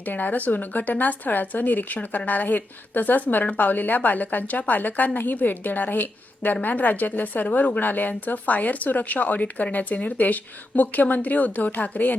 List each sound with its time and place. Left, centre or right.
0.0 s speech: left